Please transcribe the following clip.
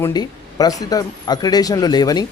ఉండి ప్రస్తుతం అక్రిడేషన్లు లేవని.